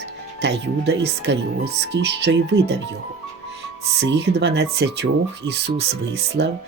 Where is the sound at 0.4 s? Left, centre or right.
Right.